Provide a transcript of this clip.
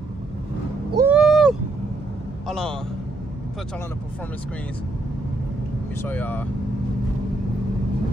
Woo! Hold on. Put y'all on the performance screens. Let me show y'all.